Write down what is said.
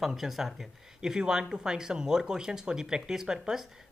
Functions are there. If you want to find some more questions for the practice purpose,